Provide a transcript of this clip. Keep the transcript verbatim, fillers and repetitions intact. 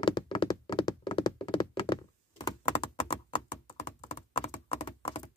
(no speech)